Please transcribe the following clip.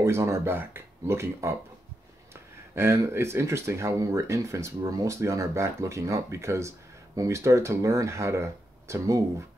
Always on our back, looking up. And it's interesting how when we were infants, we were mostly on our back looking up, because when we started to learn how to move,